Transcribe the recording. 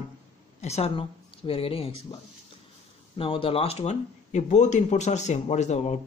Yes or no? So we are getting x bar. Now the last one, if both inputs are same, what is the output?